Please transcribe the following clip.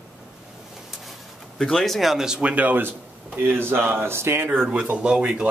The glazing on this window is standard with a Loewe